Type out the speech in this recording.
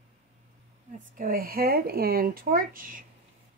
Let's go ahead and torch.